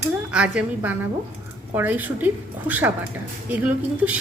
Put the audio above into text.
আজ আমি বানাবো কড়াইশুঁটির খোসা বাটা। এগুলো কিন্তু